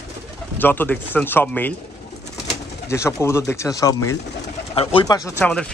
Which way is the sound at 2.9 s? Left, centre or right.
Centre.